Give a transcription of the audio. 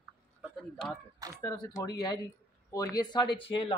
पता नहीं लाख है, इस तरफ से थोड़ी है जी। और ये 6.5 लाख।